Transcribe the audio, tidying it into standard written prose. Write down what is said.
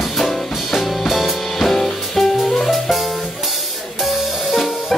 (no speech)